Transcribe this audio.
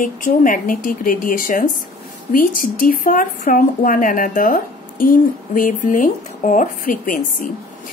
Electromagnetic radiations which differ from one another in wavelength or frequency.